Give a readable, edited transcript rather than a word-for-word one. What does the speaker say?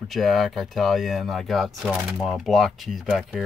Jack, Italian. I got some block cheese back here.